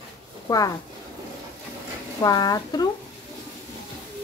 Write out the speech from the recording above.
4, 4.